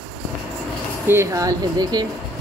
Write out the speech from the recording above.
ये हाल है देखें।